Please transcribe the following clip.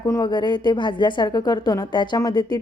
वगैरे ते भाजल्यासारखं करतो ना, त्याच्यामध्ये ती.